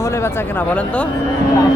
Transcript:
হলে বেচা কেনা বলেন তো?